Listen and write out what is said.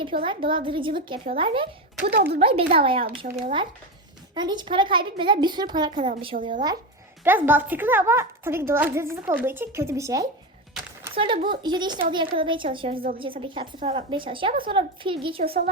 Yapıyorlar, dolandırıcılık yapıyorlar ve bu dondurmayı bedavaya almış oluyorlar. Yani hiç para kaybetmeden bir sürü para kazanmış oluyorlar. Biraz mantıklı ama tabii ki dolandırıcılık olduğu için kötü bir şey. Sonra bu Judy işte onu yakalamaya çalışıyor hızlı olduğu için, tabii ki hapse falan atmaya çalışıyor ama sonra film geçiyor sonra.